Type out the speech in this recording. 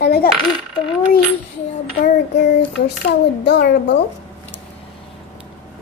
And I got these three hamburgers. They're so adorable.